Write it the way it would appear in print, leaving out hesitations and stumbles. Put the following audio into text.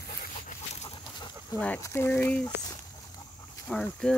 Blackberries are good.